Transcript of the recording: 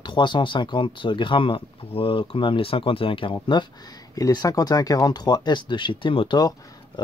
350 grammes pour quand même les 5149. Et les 5143S de chez T-Motor,